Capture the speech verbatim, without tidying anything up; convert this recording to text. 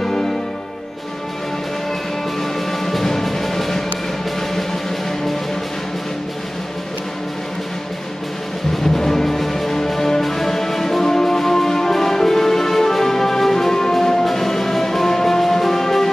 (no speech)